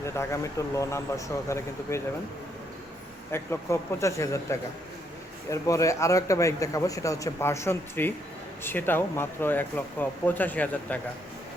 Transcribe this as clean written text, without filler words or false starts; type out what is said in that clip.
যে ঢাকা মেট্রো ল নাম্বার সহকারে কিন্তু পেয়ে যাবেন 1,85,000 টাকা। এরপরে আরও একটা বাইক দেখাবো, সেটা হচ্ছে ভার্সন 3, সেটাও মাত্র 1,85,000 টাকা।